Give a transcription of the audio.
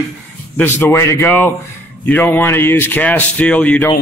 This is the way to go. You don't want to use cast steel. You don't